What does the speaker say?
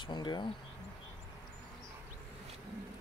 One go.